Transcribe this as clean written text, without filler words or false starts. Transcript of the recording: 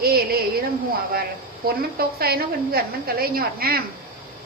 เอเล่อยู่ทั้งหัวว่าฝนมันตกใส่เนาะเพื่อนๆมันก็เลยยอดงาม